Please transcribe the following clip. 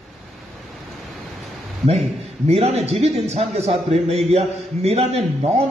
नहीं, मीरा ने जीवित इंसान के साथ प्रेम नहीं किया। मीरा ने नॉन